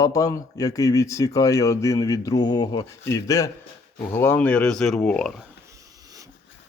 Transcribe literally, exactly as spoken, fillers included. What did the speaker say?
Клапан, який відсікає один від другого, і йде в главний резервуар.